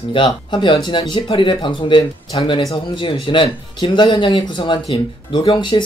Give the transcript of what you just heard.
한편 지난 28일에 방송된 장면에서 홍지윤 씨는 김다현 양이 구성한 팀 노경시.